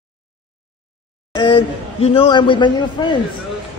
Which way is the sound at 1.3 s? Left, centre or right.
Centre.